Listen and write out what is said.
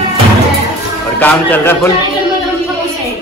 और काम चल रहा है फुल।